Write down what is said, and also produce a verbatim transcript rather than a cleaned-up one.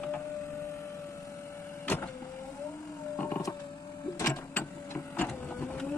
(no speech)